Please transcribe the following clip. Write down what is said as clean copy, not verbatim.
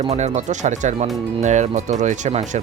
মনের মতো, 4.5 মনের মতো রয়েছে মাংসের।